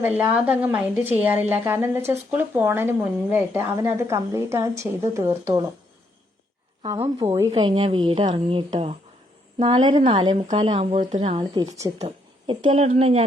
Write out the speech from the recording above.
വല്ലാതെ അങ്ങ് മൈൻഡ് ചെയ്യാറില്ല. കാരണം എന്താ വെച്ചാൽ സ്കൂളിൽ പോണതിന് മുൻപായിട്ട് അവനത് കംപ്ലീറ്റ് അങ്ങ് ചെയ്ത് തീർത്തോളും. അവൻ പോയി കഴിഞ്ഞാൽ വീട് ഇറങ്ങിയിട്ടോ. 4:30 4:45 ആകുമ്പോഴത്തേനും ആൾ തിരിച്ചെത്തും. എത്തിയാലുടനെ ഞാൻ.